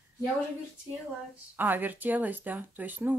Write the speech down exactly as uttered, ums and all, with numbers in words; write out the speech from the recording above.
Я уже вертелась. А, вертелась, да. То есть, ну,